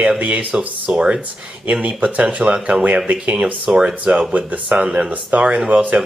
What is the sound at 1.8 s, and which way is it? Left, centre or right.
Speech, right.